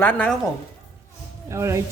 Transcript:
รัตน์นะครับผม เอาอะไร